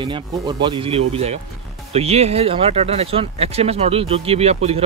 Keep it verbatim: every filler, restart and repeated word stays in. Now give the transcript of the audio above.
लेने आपको और बहुत ईजिली हो भी जाएगा। तो ये है हमारा Tata Nexon x M S model, जो कि अभी आपको दिख रहा।